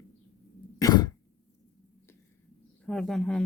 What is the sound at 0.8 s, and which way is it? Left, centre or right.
Throat clearing, centre.